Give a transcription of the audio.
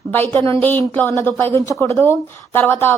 బయట నుండి ఇంట్లో ఉన్నది ఉపయోగించకూడదు. తర్వాత